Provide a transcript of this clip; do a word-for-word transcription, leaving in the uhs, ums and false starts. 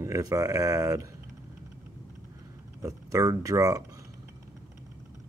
If I add a third drop.